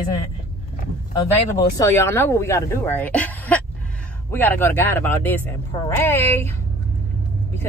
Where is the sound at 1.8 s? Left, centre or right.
Centre.